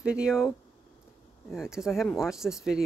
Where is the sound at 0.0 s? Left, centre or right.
Centre.